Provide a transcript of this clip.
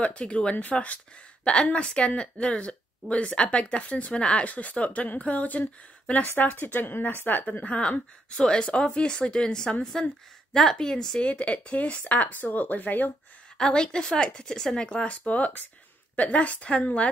Got to grow in first. But in my skin, there was a big difference when I actually stopped drinking collagen. When I started drinking this, that didn't happen. So it's obviously doing something. That being said, it tastes absolutely vile. I like the fact that it's in a glass box, but this tin lid